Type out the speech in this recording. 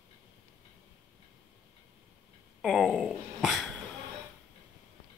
Oh.